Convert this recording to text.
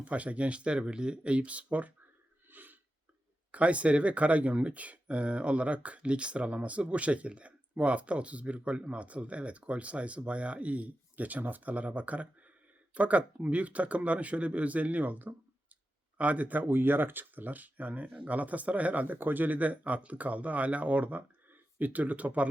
Paşa Gençler Birliği, Eyüpspor, Kayseri ve Karagümrük olarak lig sıralaması bu şekilde. Bu hafta 31 gol atıldı? Evet, gol sayısı bayağı iyi geçen haftalara bakarak. Fakat büyük takımların şöyle bir özelliği oldu. Adeta uyuyarak çıktılar. Yani Galatasaray herhalde Kocaeli'de aklı kaldı. Hala orada bir türlü toparlanamadı.